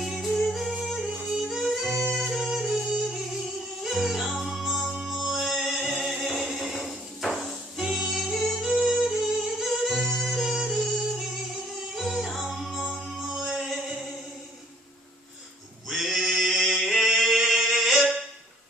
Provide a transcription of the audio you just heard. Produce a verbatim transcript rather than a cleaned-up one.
Way.